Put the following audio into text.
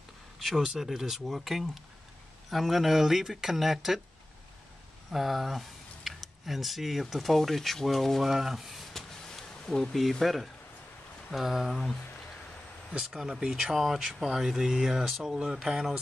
Shows that it is working. I'm gonna leave it connected and see if the voltage will be better. It's gonna be charged by the solar panels.